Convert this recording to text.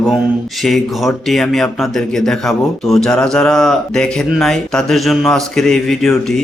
এবং সেই ঘরটি আমি আপনাদেরকে দেখাবো। তো যারা যারা দেখেন নাই তাদের জন্য আজকের এই ভিডিওটি।